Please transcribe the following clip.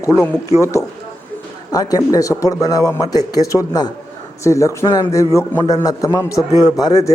ખુલ્લો મૂક્યો હતો. આ કેમ્પને સફળ બનાવવા માટે કેશોદના શ્રી લક્ષ્મીનારાયણ દેવ યુવક મંડળના તમામ સભ્યોએ ભારે.